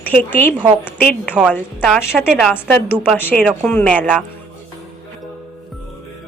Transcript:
থেকেই ভক্তের ঢল, তার সাথে রাস্তার দুপাশে এরকম মেলা।